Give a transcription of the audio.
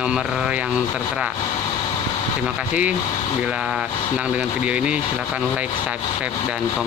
Nomor yang tertera. Terima kasih. Bila senang dengan video ini, silakan like, subscribe, dan komen.